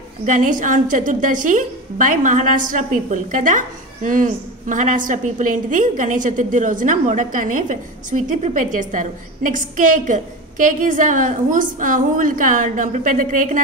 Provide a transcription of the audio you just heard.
Ganesh on Chaturdashi by Maharashtra people కదా. Maharashtra people ఏంటిది, గణేష్ చతుర్థి రోజున మోడక్ అనే స్వీట్ని ప్రిపేర్ చేస్తారు. Next cake. Cake is who will prepare the cake?